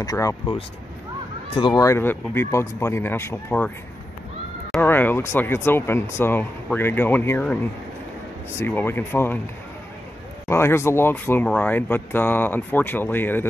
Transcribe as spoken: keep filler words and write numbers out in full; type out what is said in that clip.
Adventure Outpost. To the right of it will be Bugs Bunny National Park. All right, it looks like it's open, so we're gonna go in here and see what we can find. Well, here's the log flume ride, but uh, unfortunately it